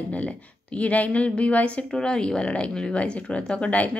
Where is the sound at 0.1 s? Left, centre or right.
Centre.